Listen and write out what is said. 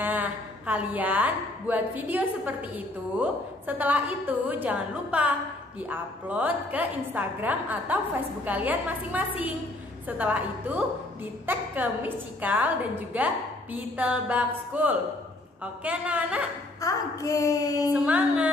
Nah, kalian buat video seperti itu. Setelah itu jangan lupa di-upload ke Instagram atau Facebook kalian masing-masing. Setelah itu di-tag ke Miss Cikal dan juga Beetlebug School. Oke anak-anak? Oke. Semangat!